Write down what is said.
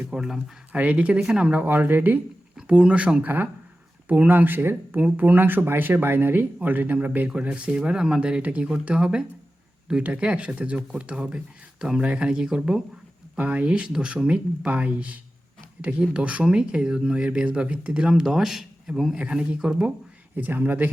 করলাম। আর এদিকে দেখেন আমরা অলরেডি পূর্ণ সংখ্যা পূর্ণাংশ 22-এর বাইনারি অলরেডি আমরা বের করে রাখছি। এবার আমাদের এটা কি করতে হবে, দুইটাকে একসাথে যোগ করতে হবে। তো আমরা এখানে কি করব, 22.22, এটা কি দশমিক, এই জন্য এর বেস বা ভিত্তি দিলাম 10, এবং এখানে কি করব, এই যে আমরা দেখে।